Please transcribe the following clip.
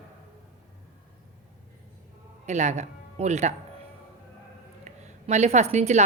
ఇలాగా ఉల్టా. మళ్ళీ ఫస్ట్ నుంచి.